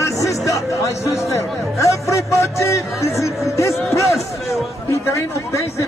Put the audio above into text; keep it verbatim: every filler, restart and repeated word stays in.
My sister, My sister, everybody is in this place. Iedereen op deze.